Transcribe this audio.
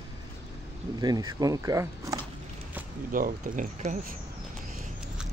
O Lênin ficou no carro. O Hidalgo tá dentro de casa.